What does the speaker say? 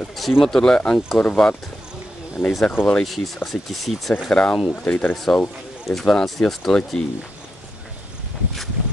Přímo tohle je Angkor Wat, nejzachovalejší z asi tisíce chrámů, které tady jsou, je z 12. století.